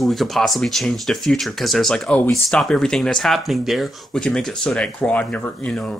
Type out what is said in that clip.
We could possibly change the future because there's like, oh, we stop everything that's happening there. We can make it so that Grodd never, you know,